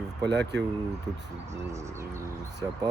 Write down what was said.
В поляків тут вся.